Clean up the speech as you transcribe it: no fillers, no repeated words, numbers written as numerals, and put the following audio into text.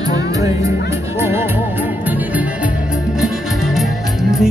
Con rencor. Mi